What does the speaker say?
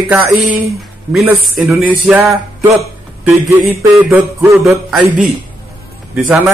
tki-indonesia.dgip.go.id. Di sana